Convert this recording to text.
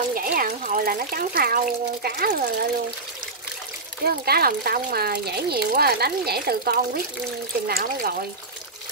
Dãy ăn hồi là nó trắng phao con cá rồi luôn. Chứ con cá lòng tong mà dãy nhiều quá, đánh dãy từ con biết chừng nào mới rồi.